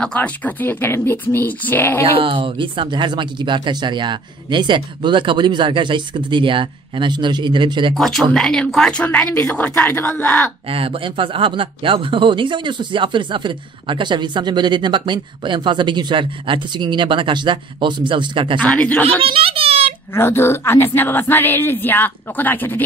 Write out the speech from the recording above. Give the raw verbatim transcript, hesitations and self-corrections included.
Karşı kötülüklerin bitmeyecek. Ya Wilson amca her zamanki gibi arkadaşlar ya. Neyse, bu da kabulümüz arkadaşlar, hiç sıkıntı değil ya. Hemen şunları şu indirelim şöyle. Koçum benim, koçum benim, bizi kurtardı valla. Ee, bu en fazla, aha buna ya ne güzel oynuyorsunuz siz ya, aferin size, aferin. Arkadaşlar Wilson amcam böyle dediğine bakmayın. Bu en fazla bir gün sürer. Ertesi gün yine bana karşı da olsun, biz alıştık arkadaşlar. Ama biz Rod'un Rod'u annesine babasına veririz ya. O kadar kötü değil.